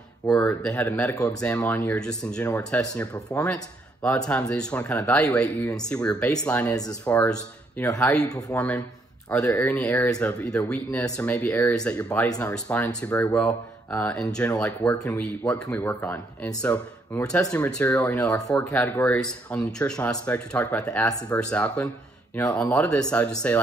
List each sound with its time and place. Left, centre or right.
0.3 s speech: centre
2.4 s speech: centre
2.8 s speech: centre